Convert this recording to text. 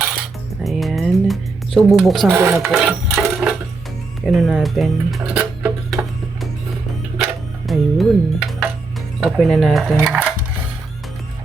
Ayan. So, bubuksan ko na po. Ano natin. Ayun. Open na natin.